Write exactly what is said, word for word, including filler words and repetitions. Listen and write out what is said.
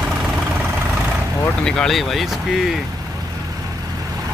ओट निकाली भाई इसकी।